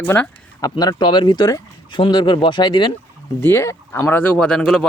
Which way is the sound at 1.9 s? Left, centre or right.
Left.